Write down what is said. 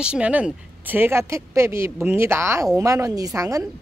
하시면은 제가 택배비 뭅니다. 5만원 이상은.